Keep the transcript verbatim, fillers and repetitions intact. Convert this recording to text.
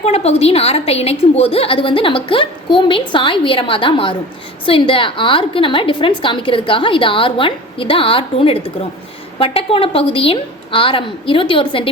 வட்டக்கோண பகுதியின் ஆரத்தை இணைக்கும் போது அது வந்து நமக்கு கூம்பின் சாய் உயரமாக தான் மாறும். ஸோ இந்த ஆருக்கு நம்ம டிஃப்ரென்ஸ் காமிக்கிறதுக்காக இது ஆர் ஒன், இதை ஆர் டூன்னு எடுத்துக்கிறோம். வட்டக்கோண பகுதியின் ஆரம் இருபத்தி ஒரு சென்டி.